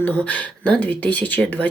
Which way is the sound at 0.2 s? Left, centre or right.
Left.